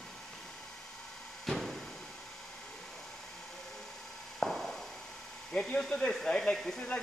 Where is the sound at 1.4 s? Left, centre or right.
Centre.